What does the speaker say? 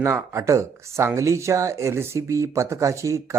अटक. सांगलीच्या LCB पथकाची.